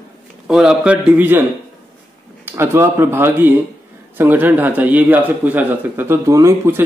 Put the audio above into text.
और आपका डिवीजन अथवा प्रभागीय संगठन ढांचा, ये भी आपसे पूछा जा सकता है। तो दोनों ही पूछे।